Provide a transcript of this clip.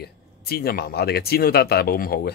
嘅，煎就麻麻地嘅，煎都得，但係冇咁好嘅。